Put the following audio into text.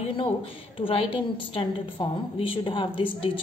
You know, to write in standard form, we should have this digit.